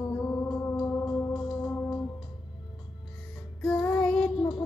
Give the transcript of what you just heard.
Kahit.